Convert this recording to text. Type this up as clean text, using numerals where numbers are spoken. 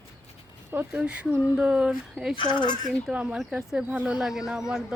কত সুন্দর এই শহর, কিন্তু আমার কাছে ভালো লাগে না। আমার।